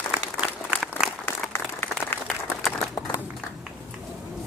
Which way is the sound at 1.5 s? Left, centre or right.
Left.